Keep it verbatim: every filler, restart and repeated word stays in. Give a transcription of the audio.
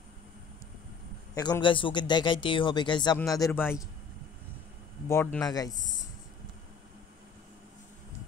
এখন guys okay দেখাইতেই হবে guys, আপনাদের ভাই বট না গাইস।